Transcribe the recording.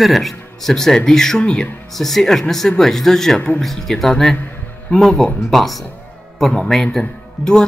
Pikërisht sepse e di shumë mirë se si është nëse bëj çdo gjë publike tani, më vonë mbase. Për momentin, dua.